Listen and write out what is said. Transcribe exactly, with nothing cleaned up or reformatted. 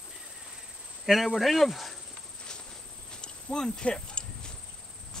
And I would have one tip.